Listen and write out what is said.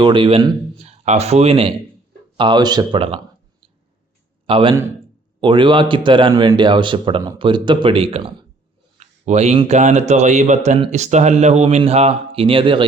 ഇവൻ അഫുവിനെ ആവശ്യപ്പെടണം, അവൻ ഒഴിവാക്കിത്തരാൻ വേണ്ടി ആവശ്യപ്പെടണം, പൊരുത്തപ്പെടിക്കണം. വൈൻകാനത്ത് ഗൈബത്തൻ ഇസ്തഹല്ലഹു മിൻഹ, ഇനി അത്.